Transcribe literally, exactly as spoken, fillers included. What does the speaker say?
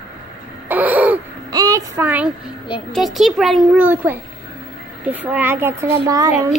It's fine. Just keep running really quick before I get to the bottom.